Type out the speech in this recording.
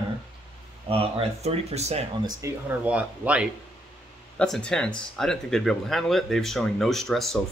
Are at 30% on this 800 watt light. That's intense. I didn't think they'd be able to handle it. They've shown no stress so